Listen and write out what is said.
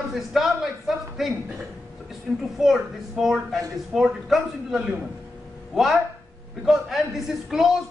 A star-like such thing. So it's into fold, this fold and this fold, it comes into the lumen. Why? Because, and this is closed.